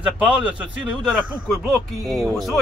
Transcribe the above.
Zapalio se od sile udara, pukao je blok i svoj.